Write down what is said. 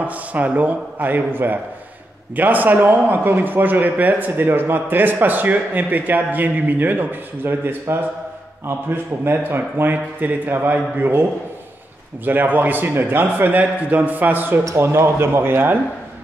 Salon à air ouvert. Grand salon, encore une fois, je répète, c'est des logements très spacieux, impeccables, bien lumineux. Donc, si vous avez de l'espace en plus pour mettre un coin télétravail, bureau, vous allez avoir ici une grande fenêtre qui donne face au nord de Montréal.